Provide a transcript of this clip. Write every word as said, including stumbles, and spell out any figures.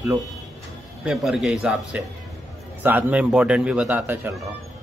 लो paper के हिसाब से, साथ में इम्पोर्टेंट भी बताता चल रहा हूँ।